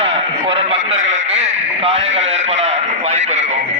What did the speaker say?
ஒரு பக்தர்களுக்கு காயங்கள் ஏற்பட வாய்ப்பு இருக்கும்.